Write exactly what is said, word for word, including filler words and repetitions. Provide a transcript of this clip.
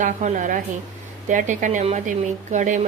दाखवणार आहे. त्या ठिकाणामध्ये मी कढईमध्ये.